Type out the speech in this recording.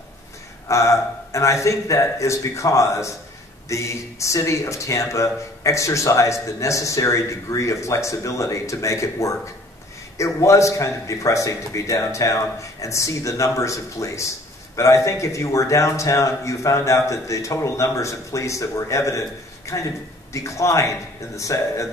And I think that is because the city of Tampa exercised the necessary degree of flexibility to make it work. It was kind of depressing to be downtown and see the numbers of police. But I think if you were downtown, you found out that the total numbers of police that were evident kind of declined in the